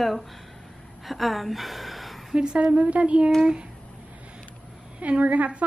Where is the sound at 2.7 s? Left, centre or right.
Right.